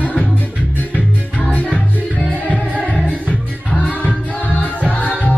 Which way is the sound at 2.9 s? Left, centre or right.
Left.